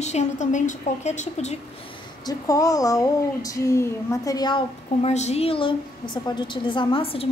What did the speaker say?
Enchendo também de qualquer tipo de cola ou de material como argila. Você pode utilizar massa de